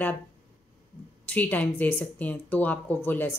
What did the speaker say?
आप 3 times they सकते हैं तो आपको वो लेस।